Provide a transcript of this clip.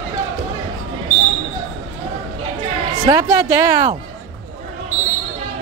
Snap that down.